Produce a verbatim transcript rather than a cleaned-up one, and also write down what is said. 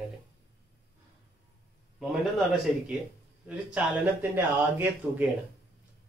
Momentum എന്ന് പറഞ്ഞാൽ ശരിക്ക് ഒരു ചലനത്തിന്റെ ആകെ തുകയാണ്.